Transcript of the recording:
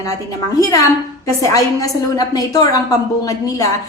Natin na manghiram kasi ayon nga sa loan app na ito or ang pambungad nila.